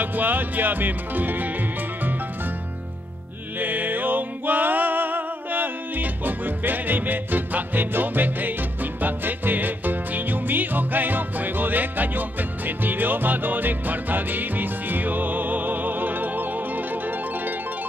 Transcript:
Paraguaya memby. León Guarani poguýpe reime ha'e nome'ẽi imba'ete iñumi okairõ fuego de cañón-pe hendive omanóne cuarta división.